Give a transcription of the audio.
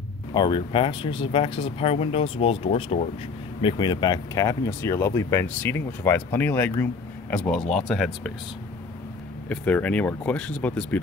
Our rear passengers have access to power windows as well as door storage. Making way to the back of the cabin, you'll see your lovely bench seating, which provides plenty of legroom as well as lots of headspace. If there are any more questions about this beautiful